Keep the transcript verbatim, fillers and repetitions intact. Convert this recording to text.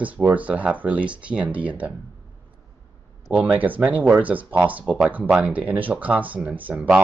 Words that have released T and D in them. We'll make as many words as possible by combining the initial consonants and vowels.